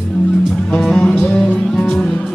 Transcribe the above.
(no speech)